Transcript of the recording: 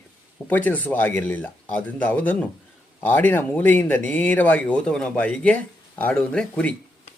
ಉಪಚರಿಸುವ ಆಗಿರಲಿಲ್ಲ. ಆದ್ದರಿಂದ ಅದನ್ನು ಆಡಿನ ಮೂಲೆಯಿಂದ ನೇರವಾಗಿ ಗೌತಮನ ಬಾಯಿಗೆ, ಆಡು ಅಂದರೆ ಕುರಿ.